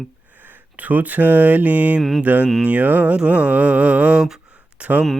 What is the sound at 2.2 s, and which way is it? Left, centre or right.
Speech, right.